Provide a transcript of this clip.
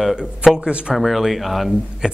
Focused primarily on its